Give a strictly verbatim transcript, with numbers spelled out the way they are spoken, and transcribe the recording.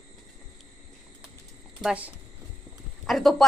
बस. अरे तो.